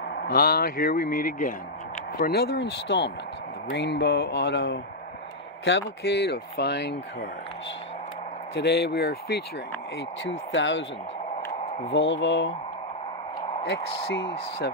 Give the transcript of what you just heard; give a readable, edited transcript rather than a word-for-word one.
Ah, here we meet again for another installment of the Rainbow Auto Cavalcade of Fine Cars. Today we are featuring a 2000 Volvo XC70.